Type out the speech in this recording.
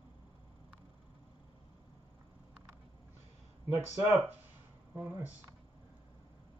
Next up, oh nice.